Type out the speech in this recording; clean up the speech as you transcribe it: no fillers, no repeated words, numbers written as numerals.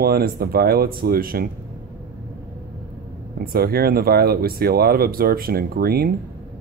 One is the violet solution. And so here in the violet we see a lot of absorption in green.